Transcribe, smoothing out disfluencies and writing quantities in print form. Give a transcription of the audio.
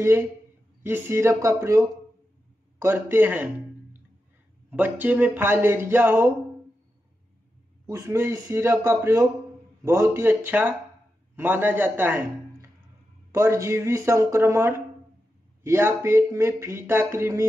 लिए इस सिरप का प्रयोग करते हैं। बच्चे में फाइलेरिया हो उसमें इस सिरप का प्रयोग बहुत ही अच्छा माना जाता है। परजीवी संक्रमण या पेट में फीता कृमि।